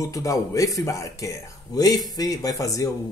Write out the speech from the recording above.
Da Wayfinder. Wafe vai fazer o